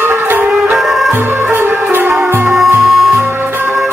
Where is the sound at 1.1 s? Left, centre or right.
Right.